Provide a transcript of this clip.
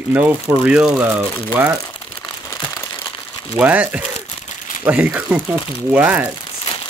No, for real though. What? What? Like, what?